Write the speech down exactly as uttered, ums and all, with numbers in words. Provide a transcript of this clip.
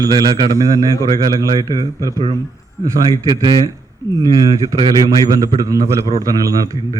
Lalithakala academy തന്നെ കുറേ കാലങ്ങളായിട്ട് പലപ്പോഴും സാഹിത്യത്തെ ചിത്രകലയുമായി ബന്ധപ്പെടുത്തുന്ന പല പ്രവർത്തനങ്ങൾ നടത്തിയിട്ടുണ്ട്.